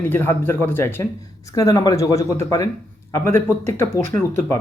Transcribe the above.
নিজের হাত বিচার করতে চাইছেন, স্ক্রিনে দেওয়া নাম্বারে যোগাযোগ করতে পারেন। আপনাদের প্রত্যেকটা প্রশ্নের উত্তর পাবেন।